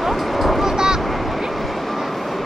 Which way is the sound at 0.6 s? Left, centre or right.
Centre.